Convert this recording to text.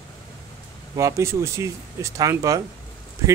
वापस उसी स्थान पर फिट।